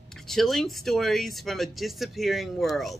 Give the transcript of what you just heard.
Chilling Stories from a Disappearing World.